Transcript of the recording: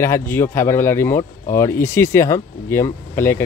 रहा जियो फाइबर वाला रिमोट और इसी से हम गेम प्ले।